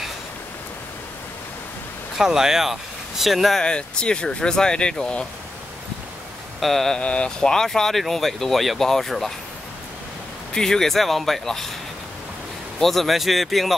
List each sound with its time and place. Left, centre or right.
2.1 s speech: centre
3.6 s speech: centre
6.6 s speech: centre
7.0 s speech: centre
10.5 s speech: centre
12.8 s speech: centre